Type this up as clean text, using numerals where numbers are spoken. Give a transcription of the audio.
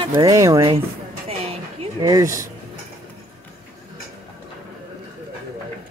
But anyway, Thank you. Here's.